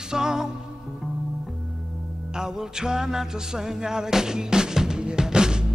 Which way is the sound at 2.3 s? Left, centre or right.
Centre.